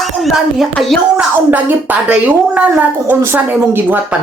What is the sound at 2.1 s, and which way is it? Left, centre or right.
Speech, right.